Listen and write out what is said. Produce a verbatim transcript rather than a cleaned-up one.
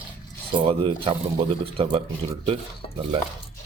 So அது சாப்பிடும்போது டிஸ்டர்பாக இருக்குன்னு சொல்லிட்டு நல்ல.